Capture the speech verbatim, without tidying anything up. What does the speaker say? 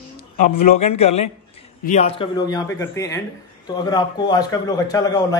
आप vlog and कर लें जी। आज का व्लॉग यहाँ पे करते हैं एंड। तो अगर आपको आज का व्लॉग अच्छा लगा हो।